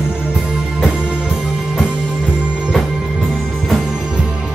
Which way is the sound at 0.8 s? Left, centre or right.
Centre.